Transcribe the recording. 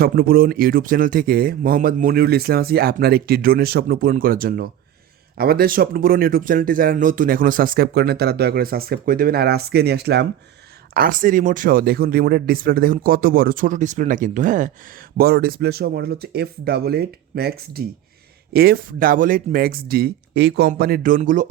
স্বপ্নপূরণ YouTube channel থেকে মোহাম্মদ মনিরুল ইসলাম আছি আপনার একটি ড্রোনের স্বপ্ন পূরণ করার জন্য। আমাদের স্বপ্নপূরণ ইউটিউব চ্যানেলটি যারা নতুন এখনও সাবস্ক্রাইব করেন তারা দয়া করে সাবস্ক্রাইব করে দেবেন। আর আজকে নিয়ে আসলাম আরসি রিমোট সহ। দেখুন রিমোটের ডিসপ্লেটা দেখুন কত বড়, ছোট ডিসপ্লে না কিন্তু, হ্যাঁ বড় ডিসপ্লে সহ। মডেল হচ্ছে F88 Max D, F88 Max D। এই কোম্পানির ড্রোনগুলো।